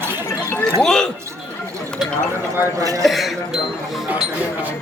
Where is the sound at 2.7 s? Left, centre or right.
Right.